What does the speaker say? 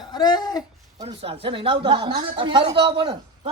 અરે પણ ચાલશે નહીં ના આવું તમારે. ના, ના, તમે ફરી જાઓ પણ.